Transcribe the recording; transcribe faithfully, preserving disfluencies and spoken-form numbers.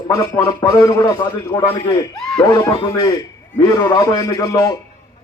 మన మన పదవిని కూడా సాధించుకోవడానికి దోహదపడుతుంది. మీరు రాబోయే ఎన్నికల్లో.